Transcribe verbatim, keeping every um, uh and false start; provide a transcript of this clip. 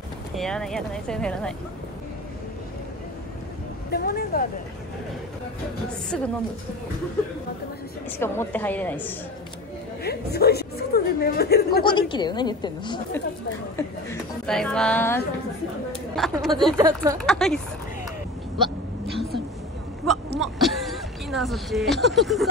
やらないやらない、そういうのやらない。レモネードある。すぐ飲む。しかも持って入れないし。そう、外で眠れる。ここデッキだよ。何言ってんの。ございます。あ、出ちゃった。アイス。わ、炭酸。うわ、うまっ。いいな、そっち。